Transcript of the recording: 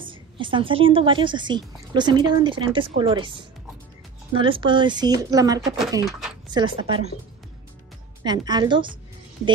Están saliendo varios así. Los he mirado en diferentes colores. No les puedo decir la marca porque se las taparon. Vean, Aldos.